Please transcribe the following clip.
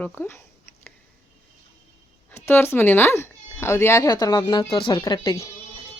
ತೋರ್ಸು ಮನಿನಾ? ಹೌದು, ಯಾರು ಹೇಳ್ತಾರಲ್ಲ ಅದನ್ನ ತೋರ್ಸೋರು ಕರೆಕ್ಟಾಗಿ.